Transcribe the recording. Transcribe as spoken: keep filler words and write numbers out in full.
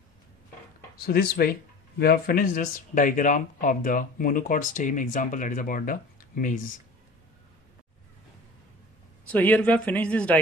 So this way we have finished this diagram of the monocot stem example, that is about the maize. So here we have finished this diagram.